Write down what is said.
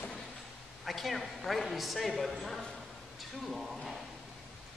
I can't rightly say, but not too long.